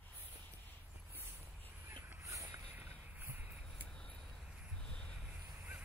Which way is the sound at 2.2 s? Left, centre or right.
Right.